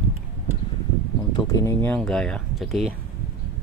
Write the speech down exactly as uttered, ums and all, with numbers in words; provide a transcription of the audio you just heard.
Untuk ininya enggak ya, jadi.